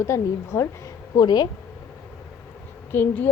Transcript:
নির্ভর করে কেন্দ্রীয়।